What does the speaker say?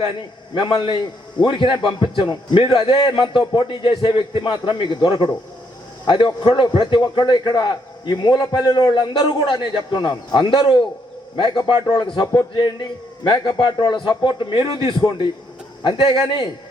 కానీ మిమ్మల్ని ఊరికినే పంపించను. మీరు అదే మనతో పోటీ చేసే వ్యక్తి మాత్రం మీకు దొరకడు. అది ఒక్కళ్ళు ప్రతి ఒక్కళ్ళు ఇక్కడ ఈ మూలపల్లిలో వాళ్ళందరూ కూడా నేను చెప్తున్నాను, అందరూ మేకపాటి వాళ్ళకి సపోర్ట్ చేయండి, మేకపాటి వాళ్ళ సపోర్ట్ మీరు తీసుకోండి. అంతేగాని.